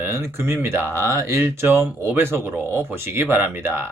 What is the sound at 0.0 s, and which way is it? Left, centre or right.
Speech, right.